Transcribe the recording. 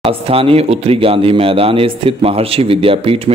स्थानीय उत्तरी गांधी मैदान स्थित महर्षि विद्यापीठ में।